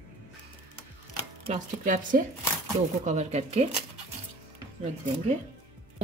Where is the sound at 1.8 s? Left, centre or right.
Right.